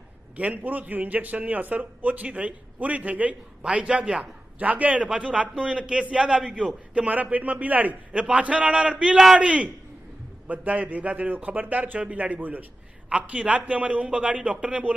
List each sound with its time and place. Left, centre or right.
0.4 s a man's voice: right
9.1 s a man's voice: centre
9.4 s a man's voice: right